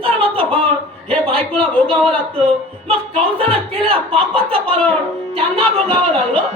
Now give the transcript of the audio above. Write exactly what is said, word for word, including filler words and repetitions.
कर्माचं फळ हे बायकोला भोगावं लागतं. मग कंसानं केलेल्या पापाचं फळ त्यांना भोगावं लागलं.